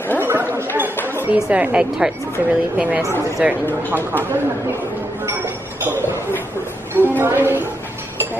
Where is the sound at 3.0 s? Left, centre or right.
Left.